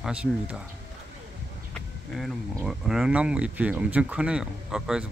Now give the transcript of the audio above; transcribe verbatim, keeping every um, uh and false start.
하십니다. 얘는 뭐 은행나무 잎이 엄청 크네요. 가까이서.